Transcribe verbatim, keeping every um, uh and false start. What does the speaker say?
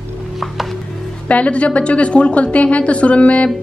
पहले तो जब बच्चों के स्कूल खुलते हैं तो शुरू में।